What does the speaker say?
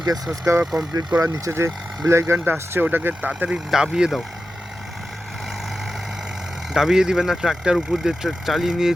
Subscriber complete করার নিচে যে বেল আইকনটা আসছে ওটাকে তাড়াতাড়ি দাবিয়ে দাও, দাবিয়ে দিবে না ট্রাক্টর উপর দিয়ে চালিয়ে নিয়ে।